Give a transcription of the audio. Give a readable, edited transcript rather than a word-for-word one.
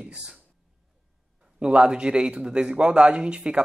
No lado direito da desigualdade, a gente fica